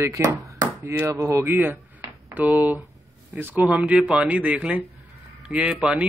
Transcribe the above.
देखें ये अब हो गई है, तो इसको हम ये पानी देख लें, ये पानी।